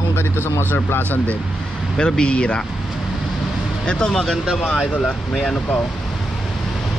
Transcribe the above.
Akong ganito sa mga surplusan din. Pero bihira. Ito maganda mga idol ah. May ano pa oh.